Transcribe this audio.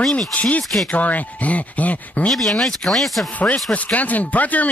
Creamy cheesecake or maybe a nice glass of fresh Wisconsin buttermilk.